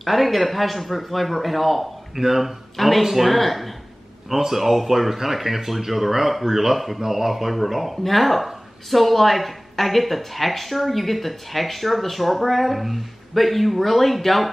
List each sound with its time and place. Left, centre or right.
0.0 s speech: centre
2.1 s speech: centre
4.5 s speech: centre